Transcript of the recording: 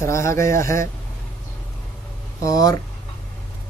सराहा गया है और।